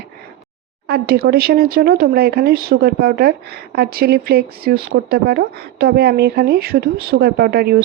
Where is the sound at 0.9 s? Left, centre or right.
Right.